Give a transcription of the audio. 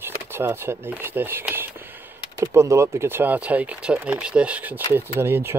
Guitar Techniques discs. Could bundle up the Guitar Techniques discs and see if there's any interest.